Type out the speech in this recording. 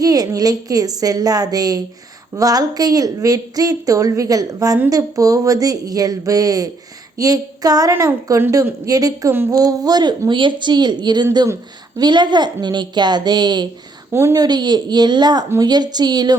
நிலைக்கு செல்லாதே. வாழ்க்கையில் வெற்றி தோல்விகள் வந்து போவது இயல்பு. எக்காரணம் கொண்டும் எடுக்கும் ஒவ்வொரு முயற்சியில் இருந்தும் விலக நினைக்காதே. உன்னுடைய எல்லா முயற்சியிலும்.